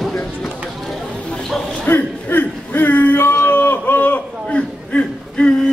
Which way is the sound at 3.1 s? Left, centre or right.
Left.